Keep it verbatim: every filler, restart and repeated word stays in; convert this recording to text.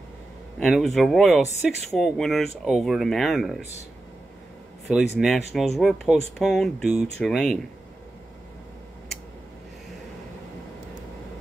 And it was the Royals six four winners over the Mariners. Phillies Nationals were postponed due to rain.